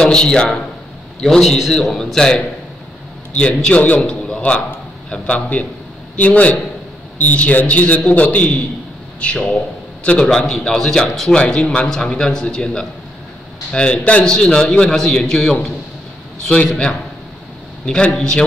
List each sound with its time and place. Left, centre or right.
0.0 s a man's voice: centre